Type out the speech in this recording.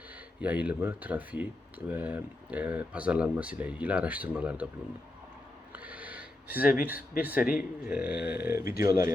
Yayılımı, trafiği ve pazarlanmasıyla ilgili araştırmalarda bulundum. Size bir seri videolar.